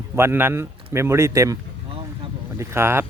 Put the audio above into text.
วันนั้น memory เต็ม อ๋อครับผม สวัสดีครับ